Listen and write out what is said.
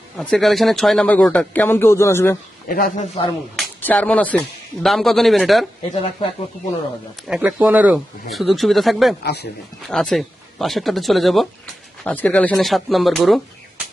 আজকের কালেকশনে 6 নাম্বার গরুটা কেমন কি ওজন আসবে? এটা আছে 4 মণ। 4 মণ আছে। দাম কত নেবেন এটার? এটা রাখবো 1,15,000। 1,15,000। সুযোগ সুবিধা থাকবে? আছে। আছে। পাশেরটাতে চলে যাব। আজকের কালেকশনে 7 নাম্বার গরু।